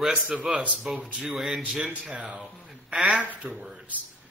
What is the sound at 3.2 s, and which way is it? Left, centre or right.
Speech, right.